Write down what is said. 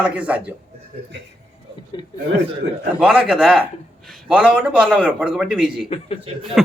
వాళ్ళకే సాధ్యం. బోలా కదా, బోలా ఉండి బోలా పడుకోబట్టి ఈజీ.